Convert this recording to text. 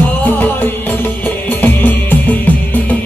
(no speech)